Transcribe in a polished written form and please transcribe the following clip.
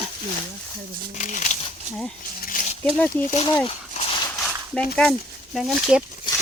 เก็บเลยพี่เก็บเลย แบ่งกัน แบ่งกันเก็บ